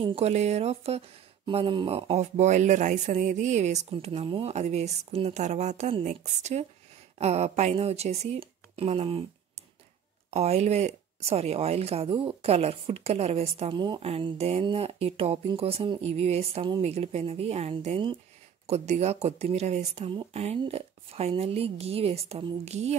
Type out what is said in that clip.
ఇంకో layer of మనం half boiled rice అనేది వేసుకుంటున్నాము. అది వేసుకున్న తర్వాత నెక్స్ట్ పైన వచ్చేసి మనం ఆయిల్ కాదు, colour, food colour వేస్తాము. అండ్ then ఈ టాపింగ్ కోసం ఇవి వేస్తాము మిగిలిపోయినవి. అండ్ then కొద్దిగా కొత్తిమీర వేస్తాము. అండ్ ఫైనల్లీ గీ వేస్తాము. గీ.